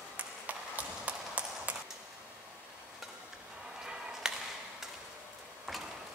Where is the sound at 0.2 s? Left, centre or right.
Right.